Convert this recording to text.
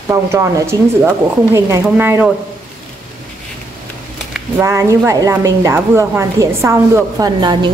Vòng tròn ở chính giữa của khung hình ngày hôm nay rồi. Và như vậy là mình đã vừa hoàn thiện xong được phần những.